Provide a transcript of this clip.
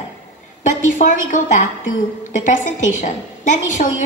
But before we go back to the presentation, let me show you